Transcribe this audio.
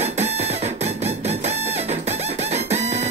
(no speech)